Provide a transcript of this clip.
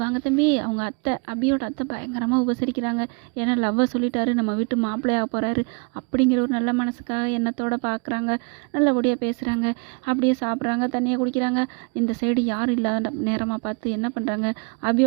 வாங்க தம்பி. அவங்க அத்தை, அபியோட அத்தை பயங்கரமாக உபசரிக்கிறாங்க. ஏன்னா லவ்வை சொல்லிட்டாரு, நம்ம வீட்டு மாப்பிள்ளையாக போகிறாரு அப்படிங்கிற ஒரு நல்ல மனசுக்காக எண்ணத்தோடு பார்க்குறாங்க. நல்லபடியாக பேசுகிறாங்க, அப்படியே சாப்பிட்றாங்க, தண்ணியை குடிக்கிறாங்க. இந்த சைடு யாரும் இல்லாத நேரமாக பார்த்து என்ன பண்ணுறாங்க, அபியோட.